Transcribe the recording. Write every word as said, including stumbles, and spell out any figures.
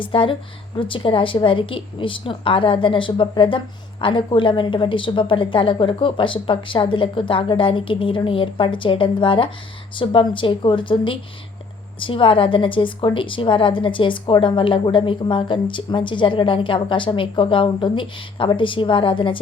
వృశ్చిక రాశి వారికి విష్ణు ఆరాధన శుభప్రదం. అనుకూలమైనటువంటి శుభ ఫలితాల కొరకు పశుపక్షాదులకు తాగడానికి నీరును ఏర్పాటు చేయడం ద్వారా శుభం చేకూరుతుంది. శివారాధన చేసుకోండి. శివారాధన చేసుకోవడం వల్ల కూడా మీకు మంచి మంచి జరగడానికి అవకాశం ఎక్కువగా ఉంటుంది. కాబట్టి శివారాధన.